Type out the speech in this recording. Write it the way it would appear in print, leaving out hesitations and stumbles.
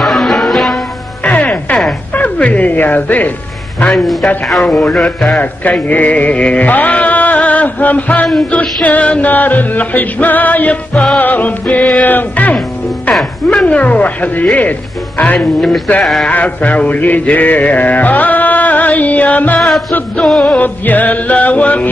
أبني يزيد أنت تعول تكير. Mḥend uccen ar lḥij ma yeqṭa Rebbi. Ma nruḥ d-yid, ad nemsaɛaf a wlidi. Ay, ma tedduḍ yalla.